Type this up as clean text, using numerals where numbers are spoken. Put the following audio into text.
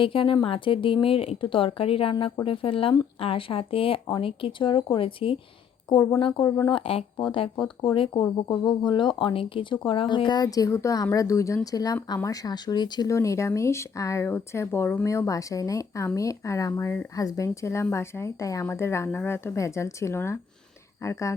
এখানে মাছের ডিমের একটু তরকারি রান্না করে ফেললাম, আর সাথে অনেক কিছু আরও করেছি। করবো না করবো না, এক পদ এক পদ করে করবো করবো হলো অনেক কিছু করা হয়ে। যেহেতু আমরা দুইজন ছিলাম, আমার শাশুড়ি ছিল নিরামিষ, আর হচ্ছে বড় মেয়েও বাসায় নাই, আমি আর আমার হাজব্যান্ড ছিলাম বাসায়, তাই আমাদের রান্নারও এত ভেজাল ছিল না। আর কাল।